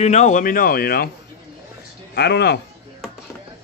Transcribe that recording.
You know, let me know, you know. I don't know.